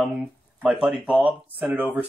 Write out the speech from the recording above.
My buddy Bob sent it over.